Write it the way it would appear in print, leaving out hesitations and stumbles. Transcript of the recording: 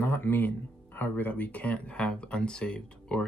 Not mean, however, that we can't have unsaved or